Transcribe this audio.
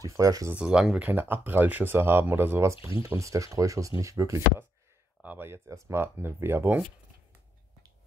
Die Feuerschüsse, solange wir keine Abprallschüsse haben oder sowas, bringt uns der Streuschuss nicht wirklich was. Aber jetzt erstmal eine Werbung.